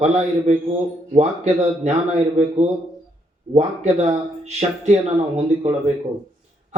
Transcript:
ಫಲ ಇರಬೇಕು, ವಾಕ್ಯದ ಜ್ಞಾನ ಇರಬೇಕು, ವಾಕ್ಯದ ಶಕ್ತಿಯನ್ನು ನಾವು ಹೊಂದಿಕೊಳ್ಳಬೇಕು.